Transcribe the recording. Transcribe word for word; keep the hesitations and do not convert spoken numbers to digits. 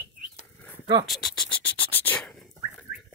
Go.